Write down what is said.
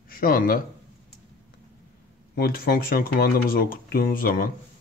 Şu anda multifonksiyon kumandamızı okuttuğumuz zaman.